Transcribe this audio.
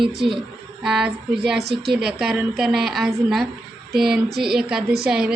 आज पूजा अशी केली, कारण का नाही आज ना त्यांची एकादशी आहे.